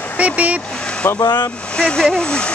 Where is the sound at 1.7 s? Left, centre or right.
Centre.